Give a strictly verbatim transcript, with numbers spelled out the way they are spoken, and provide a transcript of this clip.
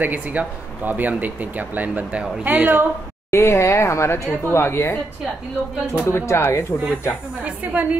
किसी का। तो अभी हम देखते हैं क्या प्लान बनता है। और ये ये है हमारा छोटू आ गया है, छोटू बच्चा आ गया, छोटू बच्चा। इससे बनी।